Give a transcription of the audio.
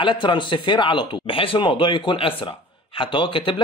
على transfer على طول، بحيث الموضوع يكون أسرع. حتى هو كاتب.